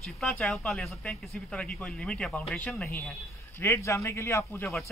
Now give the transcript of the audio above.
जितना चाहे उतना ले सकते हैं, किसी भी तरह की कोई लिमिट या बाउंडेशन नहीं है। रेट जानने के लिए आप मुझे व्हाट्सएप।